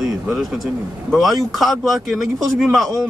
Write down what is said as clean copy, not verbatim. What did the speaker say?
Leave. Let us continue. Bro, why you cock blocking? Nigga, you supposed to be my own.